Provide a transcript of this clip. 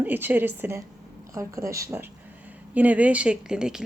İçerisine arkadaşlar yine V şeklinde ikili.